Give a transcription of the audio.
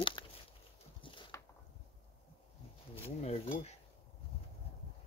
Mais à gauche.